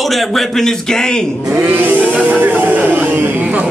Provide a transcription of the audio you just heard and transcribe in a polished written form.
That reppin' this game.